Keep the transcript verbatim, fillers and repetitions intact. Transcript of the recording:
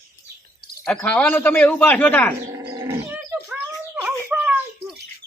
આ ખાવાનું તમે એવું પાડશો તાન. એ તો ખાવાનું.